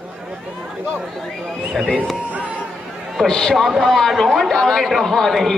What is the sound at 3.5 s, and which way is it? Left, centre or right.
Speech, centre.